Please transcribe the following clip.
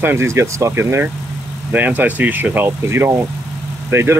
Sometimes these get stuck in there. The anti-seize should help because you don't, they did